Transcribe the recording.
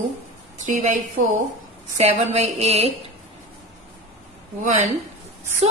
3 by 4, 7 by 8, 1. So